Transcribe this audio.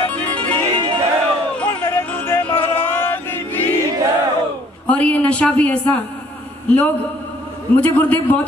और मेरे गुरुदेव महाराज की जय। और ये नशा भी ऐसा, लोग मुझे गुरुदेव बहुत।